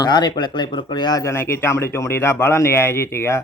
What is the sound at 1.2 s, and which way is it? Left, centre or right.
Speech, left.